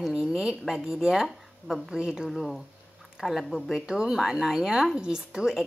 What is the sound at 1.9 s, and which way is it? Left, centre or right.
Speech, centre.